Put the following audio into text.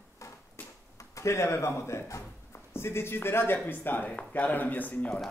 Che le avevamo detto? Si deciderà di acquistare, cara la mia signora.